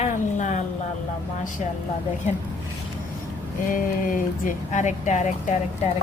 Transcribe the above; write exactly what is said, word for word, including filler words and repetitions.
আল্লাহ আল্লাহ আল্লাহ, মাশাআল্লাহ। দেখেন, এই যে আরেকটা, আরেকটা, আরেকটা, আরেকটা।